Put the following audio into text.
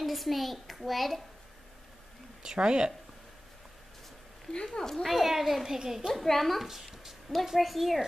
Just make red. Try it. Grandma, look. I had to pick a. Look, Grandma. Look right here.